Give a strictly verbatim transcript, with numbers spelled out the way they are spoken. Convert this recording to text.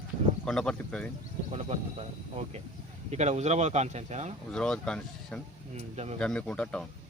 Kondaparthi Praveen. Kondaparthi Praveen, okay. ఇక్కడ Huzurabad కాన్స్టిట్యున్సీనా? Huzurabad constitution, Jammikunta town.